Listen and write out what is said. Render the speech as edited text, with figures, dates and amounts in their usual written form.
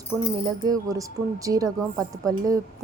Spoon மிளகு, 1 spoon ஜீரகம், 10 பல்.